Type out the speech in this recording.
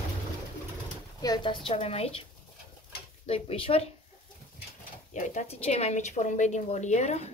Ia uitați ce avem aici. Doi puișori. Ia uitați, cei mai mici porumbei din volieră.